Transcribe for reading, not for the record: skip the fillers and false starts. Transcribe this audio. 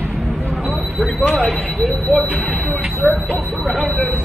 Pretty much. Boy, we just doing circles around us.